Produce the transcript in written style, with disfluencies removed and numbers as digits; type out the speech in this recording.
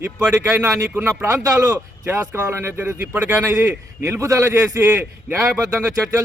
ఇప్పటికైనా నీకున్న ప్రాంతాలు చేసుకోవాలనేది జరుగుతుంది. ఇప్పటికైనా ఇది నిలుపుదల చేసి న్యాయబద్ధంగా చర్చలు.